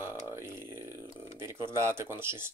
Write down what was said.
Vi ricordate quando ci